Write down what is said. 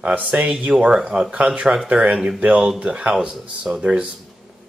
Say you are a contractor and you build houses. So there's